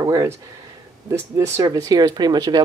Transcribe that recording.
Whereas this service here is pretty much available.